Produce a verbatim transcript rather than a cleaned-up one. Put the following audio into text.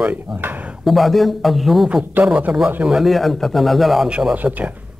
وبعدين الظروف اضطرت الرأسمالية أن تتنازل عن شراستها.